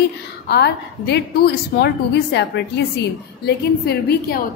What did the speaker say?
Are they too small to be separately seen. लेकिन फिर भी क्या होता